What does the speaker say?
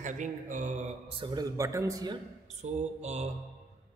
Having several buttons here. So